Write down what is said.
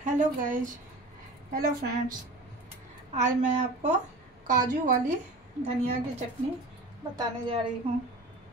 Hello guys, hello friends, आज मैं आपको काजू वाली धनिया की चटनी बताने जा रही हूँ।